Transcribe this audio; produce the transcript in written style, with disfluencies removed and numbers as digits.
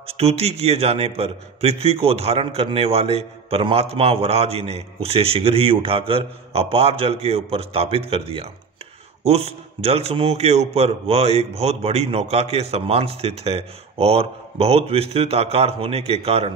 स्तुति किए जाने पर पृथ्वी को धारण करने वाले परमात्मा वराह जी ने उसे शीघ्र ही उठाकर अपार जल के ऊपर स्थापित कर दिया। उस जल समूह के ऊपर वह एक बहुत बड़ी नौका के समान स्थित है और बहुत विस्तृत आकार होने के कारण।